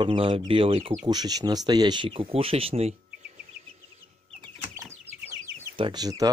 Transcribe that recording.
Черно-белый кукушечный, настоящий кукушечный. Также